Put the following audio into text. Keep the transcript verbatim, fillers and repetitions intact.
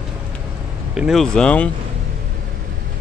Pneuzão.